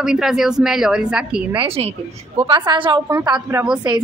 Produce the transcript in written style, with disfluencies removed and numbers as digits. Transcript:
Eu vim trazer os melhores aqui, né, gente? Vou passar já o contato pra vocês.